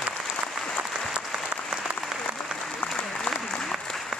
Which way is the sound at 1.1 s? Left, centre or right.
Right.